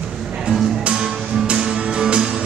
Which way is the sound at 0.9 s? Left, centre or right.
Centre.